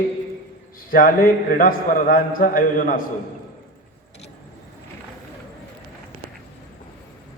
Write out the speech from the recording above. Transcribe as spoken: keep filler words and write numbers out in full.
शालेय क्रीडा स्पर्धांचं आयोजन असून.